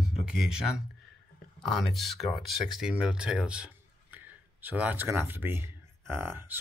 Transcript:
Location, and it's got 16mm tails, so that's going to have to be